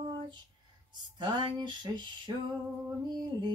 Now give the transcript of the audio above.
Станешь еще милее.